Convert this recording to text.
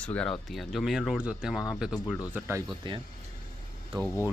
वगैरह होती हैं। जो मेन रोड्स होते हैं वहाँ पे तो बुलडोज़र टाइप होते हैं, तो वो।